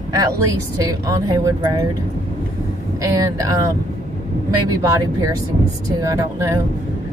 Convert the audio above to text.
At least two on Haywood Road. And maybe body piercings too, I don't know.